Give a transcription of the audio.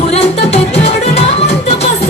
ఊరంత పెద్దోడు నా ముందుకొస్తా.